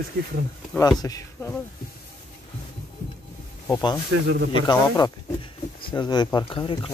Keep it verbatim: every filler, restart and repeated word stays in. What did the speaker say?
Deschid frână. Lasă și frâna. Opa, Senzor de e cam parcare. aproape. Senzor de parcare, clar.